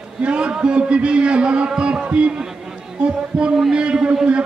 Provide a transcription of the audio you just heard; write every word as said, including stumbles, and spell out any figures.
क्या गोलकीपिंग है, लगातार तीन ओपन नेट गोल को।